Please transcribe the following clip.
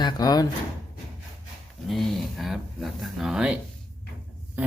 ตาก่อน นี่ครับหลับตาน้อย